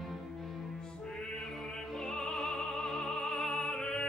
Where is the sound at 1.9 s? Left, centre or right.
Left.